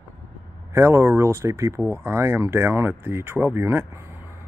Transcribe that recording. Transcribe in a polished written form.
Hello, real estate people. I am down at the 12 unit.